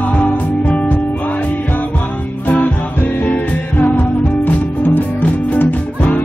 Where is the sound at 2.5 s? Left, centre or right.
Left.